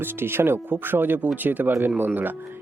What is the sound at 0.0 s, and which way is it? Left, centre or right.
Speech, right.